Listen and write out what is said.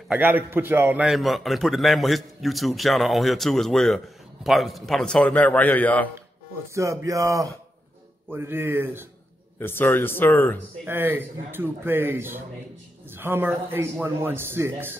I gotta put y'all name, I mean, put the name of his YouTube channel on here too as well. Partner Tony Mack right here, y'all. What's up, y'all? What it is? Yes, sir. Yes, sir. Hey, YouTube page is Hummer 8116.